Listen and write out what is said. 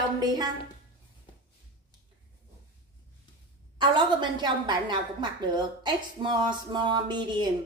Trong đi ha. Áo lót ở bên trong bạn nào cũng mặc được, X small, small, medium.